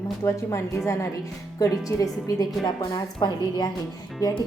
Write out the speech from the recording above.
महत्त्वाची मानली जाणारी कढीची रेसिपी देखील आपण आज पाहिलेली आहे. या.